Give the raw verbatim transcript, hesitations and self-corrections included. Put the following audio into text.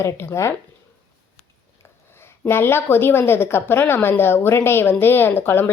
வரட்டுங்க. நல்லா கொதி வந்ததுக்கப்புறம் நம்ம அந்த உருண்டையை வந்து அந்த குழம்புல.